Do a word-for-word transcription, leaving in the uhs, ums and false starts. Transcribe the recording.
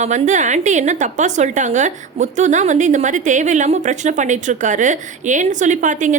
வந்து ஆன்ட்டி என்ன தப்பாக சொல்லிட்டாங்க, முத்து தான் வந்து இந்த மாதிரி தேவையில்லாமல் பிரச்சனை பண்ணிட்டு இருக்காரு. ஏன்னு சொல்லி பார்த்தீங்கன்னா.